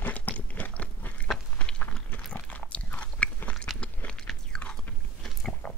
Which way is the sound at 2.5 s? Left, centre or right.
Left.